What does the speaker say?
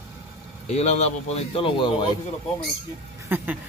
Ellos le han dado para poner todos los huevos ahí. Se lo comen los chiquitos.